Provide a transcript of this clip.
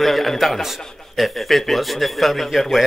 And dance. If it wasnae for your